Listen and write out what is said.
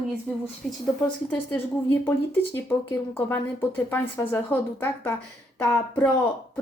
Jest wywóz śmieci do Polski, to jest też głównie politycznie pokierunkowany, bo te państwa Zachodu, tak, ta pro